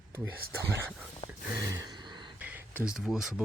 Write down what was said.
Tu jest, dobra. To jest dwuosobowy.